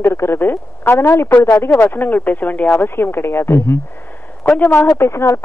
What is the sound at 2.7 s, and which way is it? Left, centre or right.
A woman's voice, left.